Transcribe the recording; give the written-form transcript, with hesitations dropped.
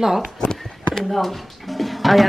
Plat. En dan... Oh ja,